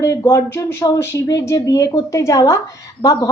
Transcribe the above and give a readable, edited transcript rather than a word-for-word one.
গর্জন সহ শিবের যে বিয়ে করতে যাওয়া বা।